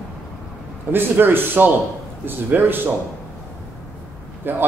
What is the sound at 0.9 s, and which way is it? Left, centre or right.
A man's voice, right.